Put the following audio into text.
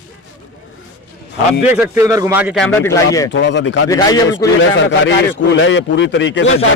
आप देख सकते हैं उधर घुमा के कैमरा दिखाइए, थोड़ा सा दिखाइए। बिल्कुल स्कूल है, सरकारी स्कूल है, ये पूरी तरीके से।